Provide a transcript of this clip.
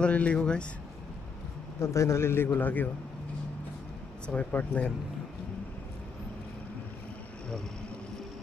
Naliligo, guys. Doon tayo naliligo lagi, oh. Sa may part na yan. Ayan.